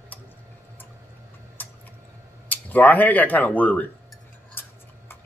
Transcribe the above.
So I had got kind of worried.